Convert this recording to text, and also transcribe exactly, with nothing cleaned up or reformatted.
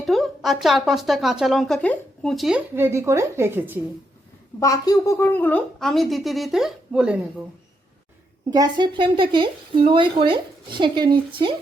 আর চার পাঁচটা কাঁচা লঙ্কাকে কুচিয়ে রেডি করে রেখেছি। বাকি উপকরণগুলো আমি দিতে দিতে বলে নেব। গ্যাসের ফ্লেমটাকে লোয়ে করে সেঁকে নিচ্ছি।